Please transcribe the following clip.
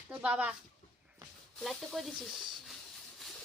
তোর বাবা লাইটটা কই দিছিস?